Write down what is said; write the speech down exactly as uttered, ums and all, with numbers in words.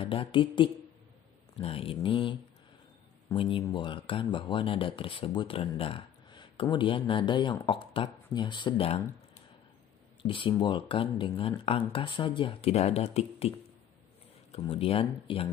Ada titik. Nah, ini menyimbolkan bahwa nada tersebut rendah. Kemudian nada yang oktavnya sedang disimbolkan dengan angka saja, tidak ada titik. Kemudian yang